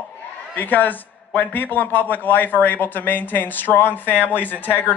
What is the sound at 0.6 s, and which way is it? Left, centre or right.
A man's voice, left.